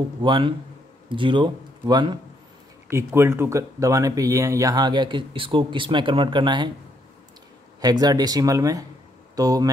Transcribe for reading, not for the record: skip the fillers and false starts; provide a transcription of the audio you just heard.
101 equal to दबाने पे ये यहाँ आ गया कि इसको किस में कन्वर्ट करना है, हेक्साडेसिमल में। तो मैं